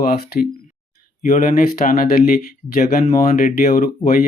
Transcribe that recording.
ಆಸ್ತಿ. ಏಳನೇ ಸ್ಥಾನದಲ್ಲಿ ಜಗನ್ ಮೋಹನ್ ರೆಡ್ಡಿ ಅವರು.